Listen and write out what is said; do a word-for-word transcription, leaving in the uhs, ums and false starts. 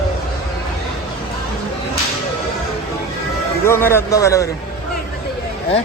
ഇത് ഒന്നര എന്താ വില വരും? ഏ?